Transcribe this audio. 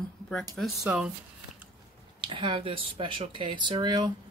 Breakfast, so I have this Special K cereal.